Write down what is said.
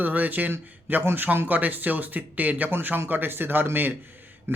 হয়েছেন যখন সংকট এসছে অস্তিত্বের, যখন সংকট এসছে ধর্মের।